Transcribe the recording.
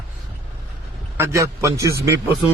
राज्यात 25 मे पासून.